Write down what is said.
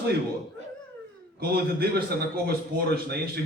Коли ти дивишся на когось поруч, на інших.